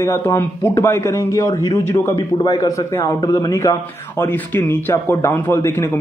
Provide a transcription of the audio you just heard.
तो हम put buy करेंगे और हीरो जीरो का भी पुट बाय कर सकते हैं out of the money का, और इसके नीचे आपको डाउनफॉल देखने को।